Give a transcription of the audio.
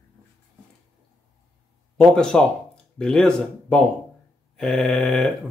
Bom, pessoal, beleza? Bom,